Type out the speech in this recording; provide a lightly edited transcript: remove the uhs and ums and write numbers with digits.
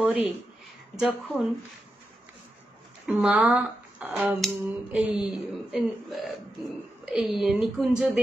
পরে যখন মা এই নিকুঞ্জ।